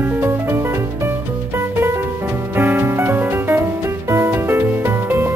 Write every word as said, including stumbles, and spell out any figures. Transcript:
(no speech)